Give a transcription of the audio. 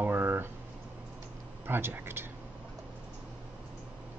Our project.